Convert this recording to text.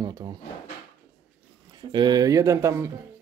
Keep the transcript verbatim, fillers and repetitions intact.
No to... Yy, jeden tam.